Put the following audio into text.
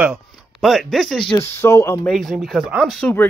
But this is just so amazing because I'm super